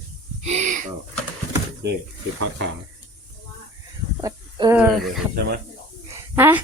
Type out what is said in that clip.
อ้าว นี่คือพักขา เออ ใช่ไหม ฮะ